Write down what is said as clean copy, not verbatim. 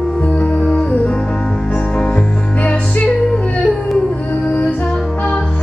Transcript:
Your shoes.